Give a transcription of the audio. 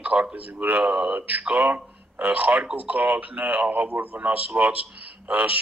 Քարտեզի վրա չկա, Խարկով քաղաքն է ահավոր վնասված։